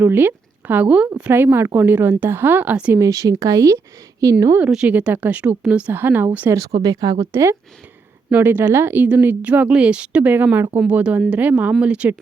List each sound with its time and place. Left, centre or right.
0.0 s speech: right
1.3 s speech: right
3.0 s speech: right
4.6 s speech: centre
5.9 s speech: right
6.5 s speech: right
7.2 s speech: right
8.3 s speech: right